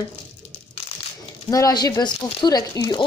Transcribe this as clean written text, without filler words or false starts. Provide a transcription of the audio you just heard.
Na razie bez powtórek i